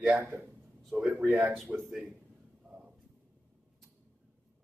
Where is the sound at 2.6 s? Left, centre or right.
Centre.